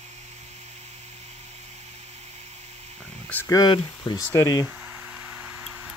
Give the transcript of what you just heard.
That looks good, pretty steady.